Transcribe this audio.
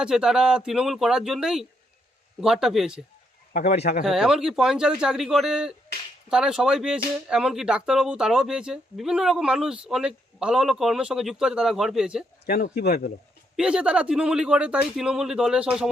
আছে, তারা তৃণমূল করার জন্যই ঘরটা পেয়েছে। পাকা বাড়ি শাখা। হ্যাঁ, এমনকি পঞ্চায়েতে চাকরি করে তারা সবাই পেয়েছে, এমনকি ডাক্তারবাবু তারাও পেয়েছে। বিভিন্ন রকম মানুষ অনেক ভালো ভালো কর্মের সঙ্গে যুক্ত আছে, তারা ঘর পেয়েছে। কেন, কিভাবে পেলো? পেয়েছে, তারা তৃণমূলই করে, তাই তৃণমূলী দলের সঙ্গে।